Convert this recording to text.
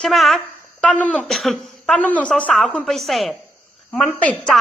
ช่ไหมคะตอนหนุ่มๆ ตอนหนุ่มๆสาวๆคุณไปเสพมันติดใจ